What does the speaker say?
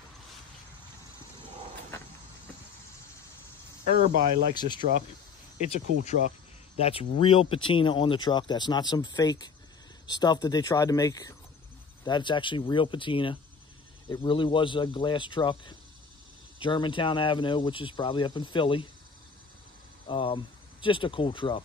Everybody likes this truck. It's a cool truck. That's real patina on the truck. That's not some fake stuff that they tried to make. That's actually real patina. It really was a glass truck. Germantown Avenue, which is probably up in Philly. Just a cool truck.